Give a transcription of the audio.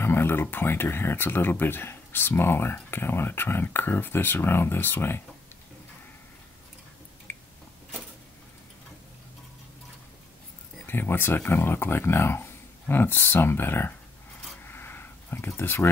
My little pointer here, it's a little bit smaller. Okay, I want to try and curve this around this way. Okay, what's that going to look like now? Well, it's some better. I get this red.